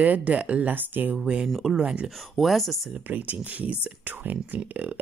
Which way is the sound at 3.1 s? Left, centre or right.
Right.